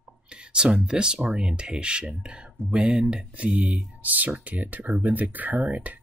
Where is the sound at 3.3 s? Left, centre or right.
Right.